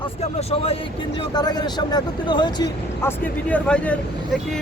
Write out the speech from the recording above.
আজকে আমরা সবাই এই কেন্দ্রীয় কারাগারের সামনে একত্রিত হয়েছি। আজকে বিডিআর ভাইদের একটি